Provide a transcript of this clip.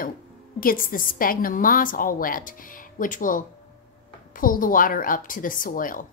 Gets the sphagnum moss all wet, which will pull the water up to the soil.